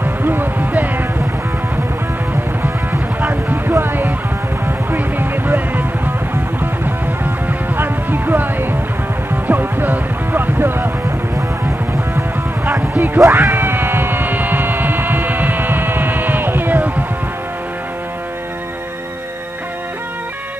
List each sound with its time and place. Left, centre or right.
0.0 s music: right
2.6 s music: right
12.6 s music: right